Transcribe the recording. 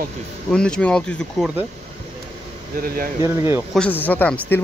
600. 13 600 ni ko'rdi. Berilgan yo'q. Berilgan yo'q. Qo'shilsa sotamiz.